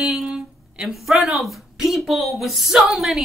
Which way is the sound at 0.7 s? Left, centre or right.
Centre.